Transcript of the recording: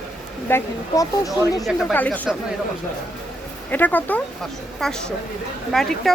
দেখেন কত সুন্দর সুন্দর কালেকশন। এটা কত? 500। বাটিকটাও।